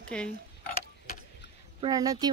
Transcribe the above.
Okay. Pranati.